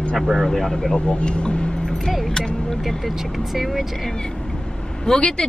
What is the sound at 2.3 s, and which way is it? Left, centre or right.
Vehicle, left.